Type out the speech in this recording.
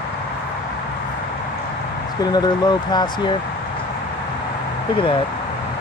Let's get another low pass here. Look at that.